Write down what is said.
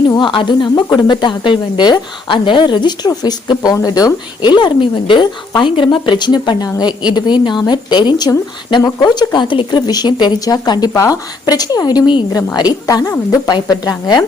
அதுவும் நம்ம குடும்பத்தாக்கள் வந்து அந்த ரெஜிஸ்டர் ஆஃபீஸ்க்கு போனதும் எல்லாருமே வந்து பயங்கரமா பிரச்சனை பண்ணாங்க. இதுவே நாம தெரிஞ்சும் நம்ம கோச்சை காதலிக்கிற விஷயம் தெரிஞ்சா கண்டிப்பா பிரச்சனை ஆயிடுமேங்கிற மாதிரி தானா வந்து பயப்படுறாங்க.